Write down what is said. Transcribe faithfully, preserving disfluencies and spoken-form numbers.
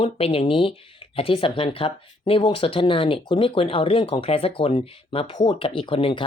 เป็นอย่างนี้ และที่สำคัญครับ ในวงสนทนาเนี่ยคุณไม่ควรเอาเรื่องของใครสักคนมาพูดกับอีกคนหนึ่งครับ